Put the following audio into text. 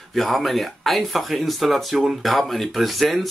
Wir haben eine einfache Installation, wir haben eine Präsenz.